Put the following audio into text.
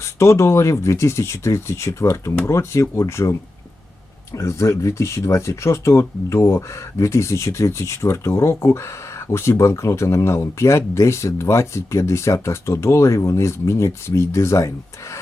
100 доларів у 2034 році. Отже, з 2026 до 2034 року усі банкноти номіналом 5, 10, 20, 50 та 100 доларів, вони змінять свій дизайн.